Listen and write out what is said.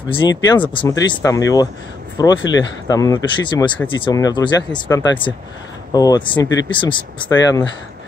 В «Зенит Пенза», посмотрите там его в профиле, там напишите ему, если хотите. Он у меня в друзьях есть ВКонтакте. Вот, с ним переписываемся постоянно.